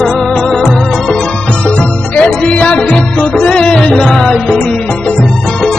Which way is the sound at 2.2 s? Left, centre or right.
Centre.